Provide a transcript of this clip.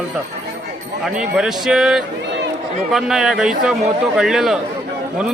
घालतात आणि बरेचसे लोकांना या गाईचं महत्त्व कळलेलं म्हणून.